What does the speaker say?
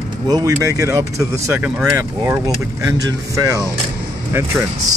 Will we make it up to the second ramp or will the engine fail? Entrance.